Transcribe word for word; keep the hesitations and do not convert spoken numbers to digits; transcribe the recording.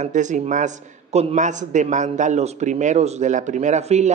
Y más con más demanda, los primeros de la primera fila.